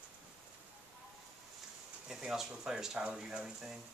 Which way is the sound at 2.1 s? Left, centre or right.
Centre.